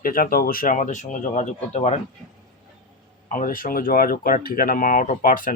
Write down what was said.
চান তো অবশ্যই আমাদের সঙ্গে যোগাযোগ করতে পারেন। আমাদের সঙ্গে যোগাযোগ করার ঠিকানা মা অটো পার্টস।